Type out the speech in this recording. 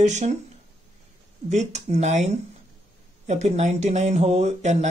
with 9 या फिर 99 हो या